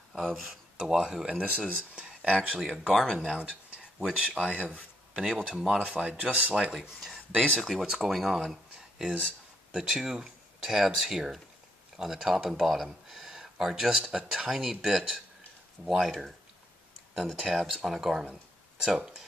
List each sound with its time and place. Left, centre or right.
0.2 s speech: centre
0.7 s speech: centre
1.4 s speech: right
2.9 s speech: centre
3.3 s a sound: right
4.1 s speech: centre
4.7 s speech: centre
7.3 s speech: centre
7.8 s speech: centre
8.2 s a sound: centre
9.7 s speech: centre
18.3 s a sound: centre